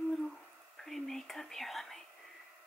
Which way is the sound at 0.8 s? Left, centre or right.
Centre.